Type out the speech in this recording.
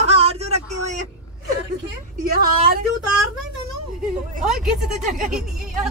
हार जो रखे हुए हैं, ये हार जो उतारना है मैनू। और किसी तो जगह ही नहीं है यार।